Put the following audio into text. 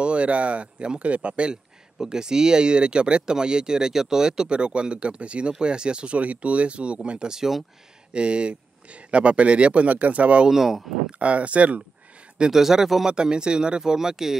Todo era, digamos que de papel, porque sí hay derecho a préstamo, hay derecho a todo esto, pero cuando el campesino pues hacía sus solicitudes, su documentación, la papelería pues no alcanzaba uno a hacerlo. Dentro de esa reforma también se dio una reforma que